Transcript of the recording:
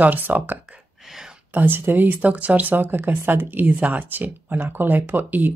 Ćorsokak. Pa ćete vi iz tog ćorsokaka sad izaći onako lepo i